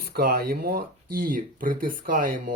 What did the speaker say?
Пускаємо і притискаємо.